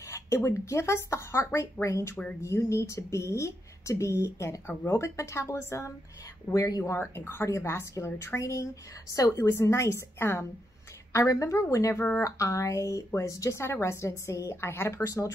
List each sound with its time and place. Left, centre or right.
0.0 s speech: left
6.5 s speech: left
11.1 s speech: left